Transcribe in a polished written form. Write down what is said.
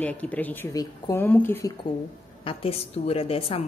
Aqui pra gente ver como que ficou a textura dessa